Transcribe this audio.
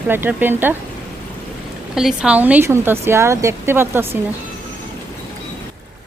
ফ্লাইটার প্লেনটা খালি সাউন্ডেই শুনতাছি, আর দেখতে পারতাছি না।